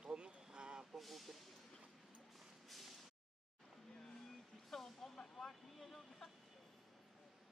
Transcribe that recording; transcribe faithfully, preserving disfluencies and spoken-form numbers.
ធំអាពងគូពី ធំដាក់ក្បាលគ្នានោះ។